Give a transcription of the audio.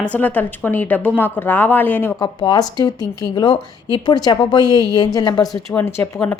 మనసులో తలుచుకొని ఈ డబ్బు మాకు రావాలి అని ఒక పాజిటివ్ థింకింగ్లో ఇప్పుడు చెప్పబోయే ఈ Angel number switch బోర్డ్ని చెప్పుకున్న.